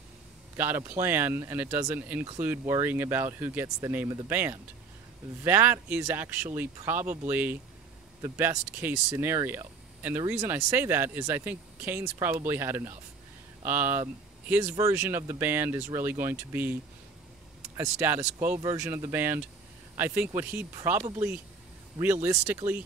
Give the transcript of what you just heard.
got a plan, and it doesn't include worrying about who gets the name of the band. That is actually probably the best case scenario. And the reason I say that is I think Kane's probably had enough. His version of the band is really going to be a status quo version of the band. I think what he'd probably realistically